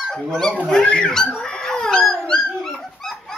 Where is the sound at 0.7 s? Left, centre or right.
Centre.